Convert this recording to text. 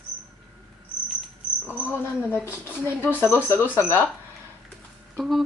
おー、なんだ、いきなりどうしたどうしたどうしたんだ。